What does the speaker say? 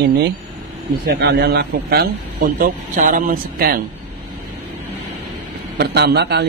Ini bisa kalian lakukan untuk cara men-scan. Pertama, kalian